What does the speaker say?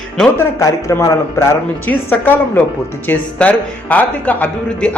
నూతన కార్యక్రమాలను ప్రారంభించి సకాలంలో పూర్తి చేస్తారు. ఆర్థిక అభివృద్ధి.